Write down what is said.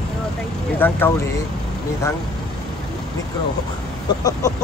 Oh, thank you. มีทั้งเกาหลี มีทั้งนิโกร